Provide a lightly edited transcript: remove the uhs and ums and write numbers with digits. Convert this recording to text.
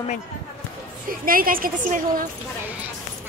Now you guys get to see my whole outfit.